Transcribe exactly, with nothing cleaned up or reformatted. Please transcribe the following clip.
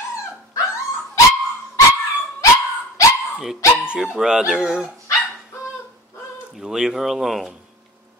Here comes your brother. You leave her alone.